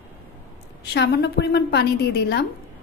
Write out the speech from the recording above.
সামান্য পরিমাণ পানি দিয়ে দিলাম।